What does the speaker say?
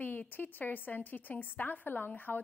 the teachers and teaching staff along how